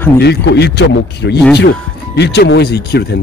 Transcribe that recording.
한 1.5km, 2km, 1.5에서 2km 된다.